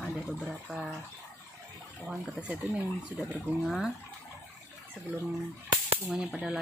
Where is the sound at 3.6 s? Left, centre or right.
Centre.